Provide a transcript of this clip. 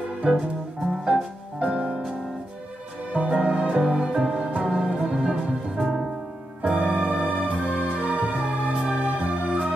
(no speech)